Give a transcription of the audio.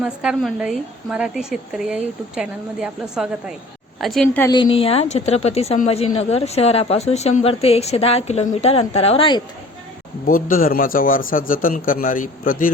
नमस्कार मंडळी, मराठी शेतकरी या यूट्यूब चॅनलमध्ये आपलं स्वागत आहे. अजिंठा लेणी या छत्रपती संभाजीनगर शहरापासून 100 ते 110 किलोमीटर अंतरावर आहेत. बौद्ध धर्माचा वारसा जतन करणारी प्रदीर्घ.